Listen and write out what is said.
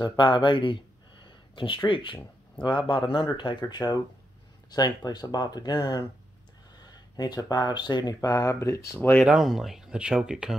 The 580 constriction. Well, I bought an Undertaker choke, same place I bought the gun, and it's a 575, but it's lead only, the choke it comes.